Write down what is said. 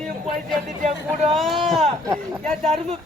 போய் சேர்ந்துட்டேன் கூட என் தரும.